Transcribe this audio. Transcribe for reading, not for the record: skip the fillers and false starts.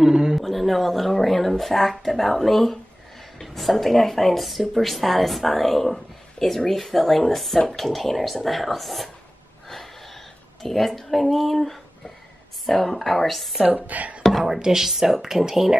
Want to know a little random fact about me? Something I find super satisfying is refilling the soap containers in the house. Do you guys know what I mean? So our dish soap container.